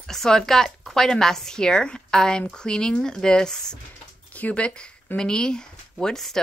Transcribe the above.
So I've got quite a mess here. I'm cleaning this Qubik mini wood stove.